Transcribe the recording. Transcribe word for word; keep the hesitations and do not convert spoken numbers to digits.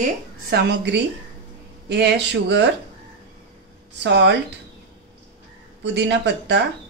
ये सामग्री, ये है शुगर, सॉल्ट, पुदीना पत्ता।